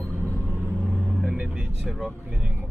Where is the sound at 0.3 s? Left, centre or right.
Left.